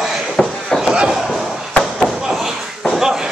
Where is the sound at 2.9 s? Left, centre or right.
Centre.